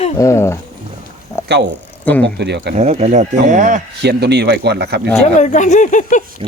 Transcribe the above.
เออ 9กับ 6ตัวเดียวกัน เออก็แล้วแต่ เอาเขียนตัวนี้ไว้ก่อนละครับ เขียนเลยกัน